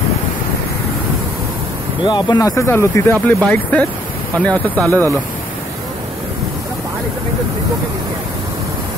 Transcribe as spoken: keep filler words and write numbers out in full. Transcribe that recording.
बघा, आपण असं चाललो, तिथे आपले बाईक्स आहेत आणि असं चालत आलो.